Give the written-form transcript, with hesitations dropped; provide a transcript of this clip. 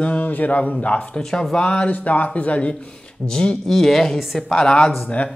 Gerava um DARF. Então tinha vários DARFs ali de IR separados, né?